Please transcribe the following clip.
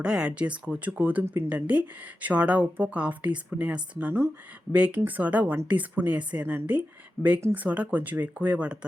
Add చేసుకోవచ్చు. గోధుమ పిండి అండి. సోడా ఉప్పు ఒక half tea spoon వేస్తున్నాను. Baking soda 1 tea spoon వేసానండి. బేకింగ్ సోడా కొంచెం ఎక్కువే పడుతుంది.